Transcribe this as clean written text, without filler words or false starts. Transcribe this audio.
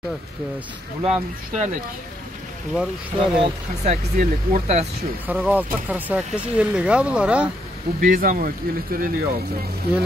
8. Bular uchtalik. Bular uchtalik. 46, 48, 50 o'rtasi shu. 46, 48, 50 ha bular ha? Bu bezamok 54, 56.